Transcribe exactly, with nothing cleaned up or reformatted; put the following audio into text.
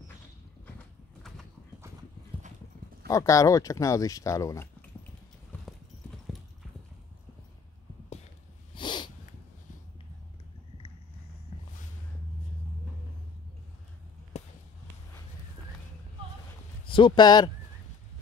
Akárhol, csak ne az istállónál. Szuper!